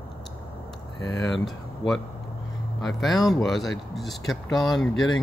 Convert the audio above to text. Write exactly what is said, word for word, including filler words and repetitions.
And what I found was I just kept on getting